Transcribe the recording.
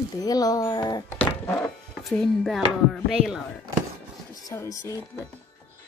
Balor. Finn Balor. Balor. That's how you say it, but.